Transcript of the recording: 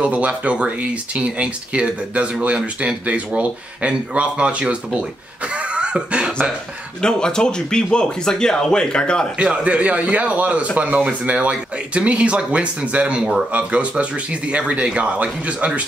The leftover 80s teen angst kid that doesn't really understand today's world, and Ralph Macchio is the bully. No, I told you, be woke. He's like, yeah, awake, I got it. Yeah, you have a lot of those fun moments in there. Like, to me, he's like Winston Zeddemore of Ghostbusters. He's the everyday guy. Like, you just understand.